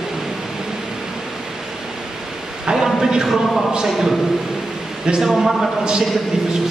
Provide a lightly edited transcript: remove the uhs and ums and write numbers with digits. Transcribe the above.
Hy aanbid die grond waarop sy loop. Dis nou 'n man wat ontsettend lief is vir